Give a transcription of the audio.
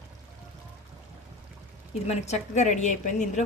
ఇది మనకి చక్కగా రెడీ అయిపోయింది. ఇందులో